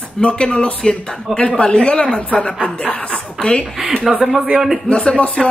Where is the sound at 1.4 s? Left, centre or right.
Left.